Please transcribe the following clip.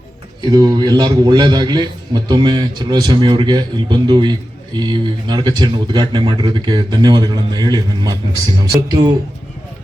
ಇದು ಎಲ್ಲರಿಗೂ ಒಳ್ಳೇದಾಗಲಿ. ಮತ್ತೊಮ್ಮೆ ಚಲುವರಾಯಸ್ವಾಮಿ ಅವರಿಗೆ ಇಲ್ಲಿ ಬಂದು ಈ ನಾಡ ಕಚೇರಿಯನ್ನು ಉದ್ಘಾಟನೆ ಮಾಡಿರೋದಕ್ಕೆ ಧನ್ಯವಾದಗಳನ್ನು ಹೇಳಿ ನನ್ನ ಮಾತು ಮುಗಿಸ್ತೀನಿ. ನಮಸ್ಕಾರ. ಇವತ್ತು.